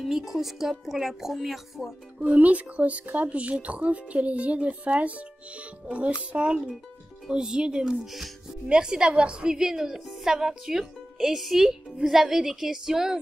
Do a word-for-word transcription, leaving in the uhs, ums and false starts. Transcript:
Microscope pour la première fois. Au microscope, je trouve que les yeux de face ressemblent aux yeux de mouche. Merci d'avoir suivi nos aventures. Et si vous avez des questions,